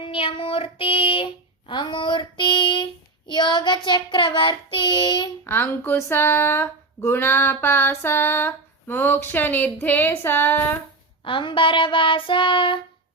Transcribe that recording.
అన్యమూర్తి అమూర్తి యోగ చక్రవర్తి. అంకుశ గుణాపాస మోక్ష నిర్దేశ. అంబరవాస.